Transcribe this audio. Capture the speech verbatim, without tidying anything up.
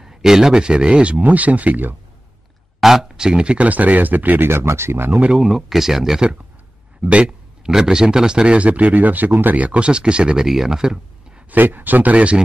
El A B C D E es muy sencillo. A significa las tareas de prioridad máxima número uno que se han de hacer. B representa las tareas de prioridad secundaria, cosas que se deberían hacer. C son tareas sin